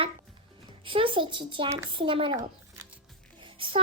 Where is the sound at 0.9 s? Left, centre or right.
Centre.